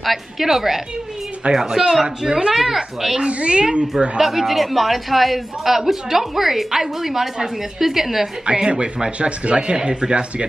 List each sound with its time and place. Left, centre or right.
0.0 s a man's voice: centre; by 2.5 s right
2.5 s a man's voice: centre
3.3 s speech: right
4.2 s a man's voice: centre
8.5 s speech: right